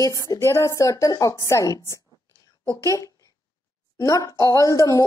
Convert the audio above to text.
There are certain oxides, okay? Not all the